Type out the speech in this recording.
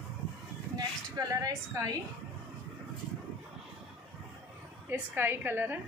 Next colour है sky, ये sky colour है।